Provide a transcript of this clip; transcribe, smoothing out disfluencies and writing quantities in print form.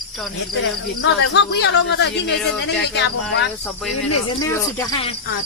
टनलको यो भित्र सबै मेरो।